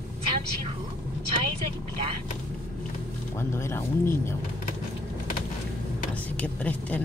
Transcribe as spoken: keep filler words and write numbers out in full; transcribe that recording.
잠시 후 좌회전입니다. Cuando era un niño. Así que presten.